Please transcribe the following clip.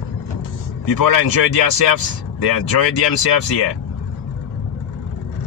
People enjoy themselves. They enjoy themselves here.